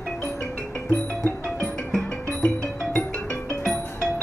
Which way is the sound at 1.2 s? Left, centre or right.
Centre.